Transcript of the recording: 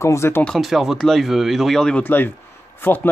Quand vous êtes en train de faire votre live et de regarder votre live Fortnite.